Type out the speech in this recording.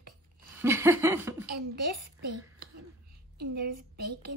And this bacon. And there's bacon.